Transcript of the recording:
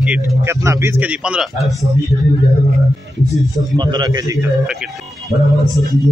Kit कितना? 20 KG, 15 KG का packet. बड़ा बड़ा सब्जी।